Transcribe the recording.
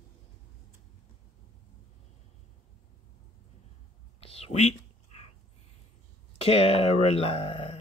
Sweet Caroline.